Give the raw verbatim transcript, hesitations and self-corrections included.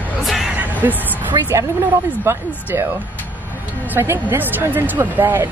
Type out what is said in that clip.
This is crazy. I don't even know what all these buttons do. So I think this turns into a bed.